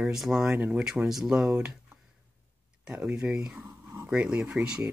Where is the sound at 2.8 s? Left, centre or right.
Centre.